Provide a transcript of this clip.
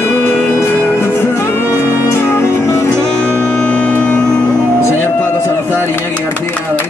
El señor Paco Salazar, Iñaki García, David.